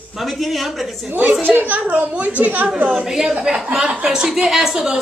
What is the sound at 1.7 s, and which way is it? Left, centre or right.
A woman's voice, right.